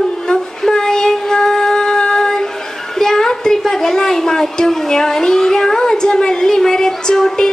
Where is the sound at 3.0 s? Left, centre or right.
Centre.